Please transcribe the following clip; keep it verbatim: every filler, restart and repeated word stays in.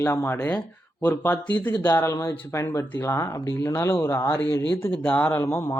மாடு ஒரு பத்து ஈத்துக்கு தாராளமாக வச்சு பயன்படுத்திக்கலாம். அப்படி இல்லைனாலும் ஒரு ஆறு ஏழு ஈத்துக்கு தாராளமாக.